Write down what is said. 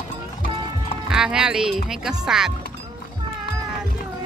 Ah, vem ali, vem cansado.